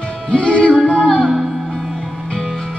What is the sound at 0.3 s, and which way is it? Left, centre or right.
Music, left.